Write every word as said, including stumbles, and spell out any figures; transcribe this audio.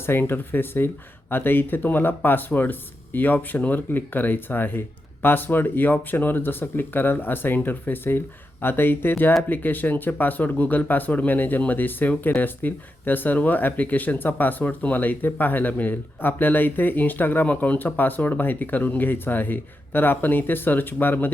असा इंटरफेस येईल. आता इथे तुम्हाला पासवर्ड्स या ऑप्शनवर क्लिक करायचं आहे. पासवर्ड या ऑप्शनवर जसं क्लिक कराल, असा इंटरफेस येईल. आता इथे ज्या ॲप्लिकेशनचे password Google password मॅनेजरमध्ये save केले असतील, त्या सर्व ॲप्लिकेशनचा पासवर्ड तुम्हाला इथे पाहायला मिळेल. आपल्याला इथे इंस्टाग्राम अकाउंटचा पासवर्ड माहिती करून घ्यायचा आहे, तर आपण इथे सर्च बारमध्ये.